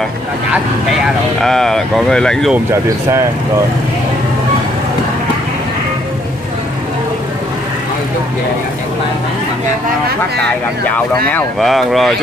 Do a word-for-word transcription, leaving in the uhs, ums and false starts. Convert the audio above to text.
Trả tiền xe rồi. À, có người lãnh dùm trả tiền xe rồi. Phát tài làm giàu đâu nghe. Vâng rồi.